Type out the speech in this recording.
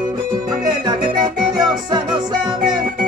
Aunque la gente envidiosa no sabe.